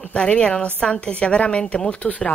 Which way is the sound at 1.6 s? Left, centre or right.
Centre.